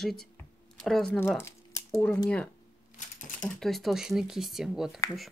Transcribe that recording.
Жить разного уровня, то есть толщины кисти. Вот, в общем.